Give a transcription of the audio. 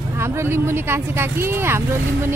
हाम्रो लिम्बुनी कान्छी काकी, हाम्रो लिम्बुनी।